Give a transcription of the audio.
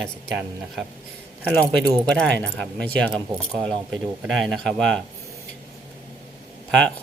อัศจรรย์นะครับ ถ้าลองไปดูก็ได้นะครับ ไม่เชื่อคำผมก็ลองไปดูก็ได้นะครับว่า พระ